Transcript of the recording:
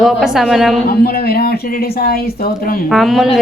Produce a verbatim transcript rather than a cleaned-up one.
గోపశమనం. అమ్ముల విరాట్ షిరిడి సాయి స్తోత్రం. అమ్ముల్.